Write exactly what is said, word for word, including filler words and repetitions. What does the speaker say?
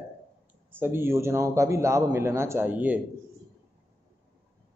सभी योजनाओं का भी लाभ मिलना चाहिए।